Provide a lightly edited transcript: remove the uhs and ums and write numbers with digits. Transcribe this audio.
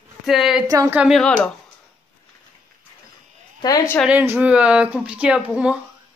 T'es en caméra là. T'as un challenge compliqué pour moi?